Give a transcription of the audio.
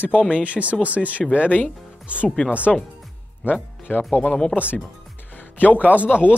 Principalmente se você estiver em supinação, né? Que é a palma da mão para cima. Que é o caso da Rose.